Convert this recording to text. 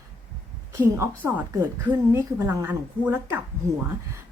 King of Swords เกิดขึ้นนี่คือพลังงานของคู่และกลับหัว